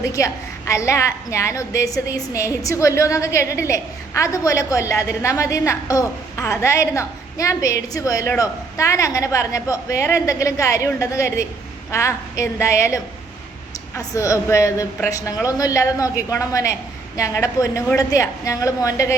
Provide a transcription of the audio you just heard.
ചോദിക്കുക. അല്ല, ഞാൻ ഉദ്ദേശിച്ചത് ഈ സ്നേഹിച്ച് കൊല്ലുമെന്നൊക്കെ കേട്ടിട്ടില്ലേ, അതുപോലെ കൊല്ലാതിരുന്നാൽ മതിയെന്നാ. ഓ, അതായിരുന്നോ? ഞാൻ പേടിച്ചു പോയല്ലോടോ. താൻ അങ്ങനെ പറഞ്ഞപ്പോൾ വേറെ എന്തെങ്കിലും കാര്യമുണ്ടെന്ന് കരുതി. ആ, എന്തായാലും പ്രശ്നങ്ങളൊന്നും ഇല്ലാതെ നോക്കിക്കോണം മോനെ. ഞങ്ങളുടെ പൊന്നും കൂടത്തിയാ ഞങ്ങൾ മോന്റെ.